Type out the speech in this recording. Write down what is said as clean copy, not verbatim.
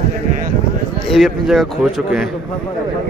ये भी अपनी जगह खो चुके हैं।